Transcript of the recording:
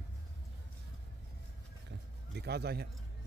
Okay. Because I have.